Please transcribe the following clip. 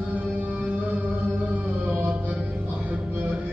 ساعة أحبائي.